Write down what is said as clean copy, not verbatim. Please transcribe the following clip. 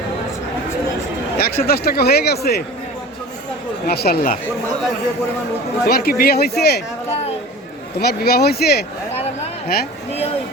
110 টাকা হয়ে গেছে। মাশাল্লাহ। তোমার কি বিয়ে হয়েছে? তোমার বিবাহ হয়েছে? হ্যাঁ।